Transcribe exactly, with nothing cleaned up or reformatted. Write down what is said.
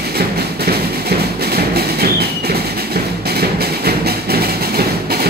(no speech)